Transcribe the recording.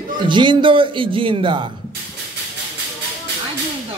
Yindo y Yinda.